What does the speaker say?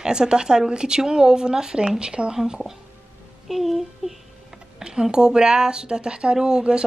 Essa tartaruga que tinha um ovo na frente que ela arrancou. Arrancou o braço da tartaruga, só